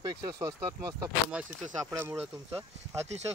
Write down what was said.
पेक्षा स्वस्तात मस्त फळमाशीच्या सापळ्यामुळे तुमचं अतिशय.